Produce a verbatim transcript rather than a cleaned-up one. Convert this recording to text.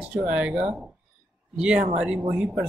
जो आएगा ये हमारी वही।